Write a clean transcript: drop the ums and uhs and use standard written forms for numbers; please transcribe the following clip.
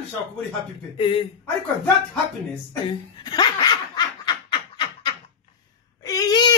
Ushobora kuba uri happy pe, ariko that happiness. Iyi.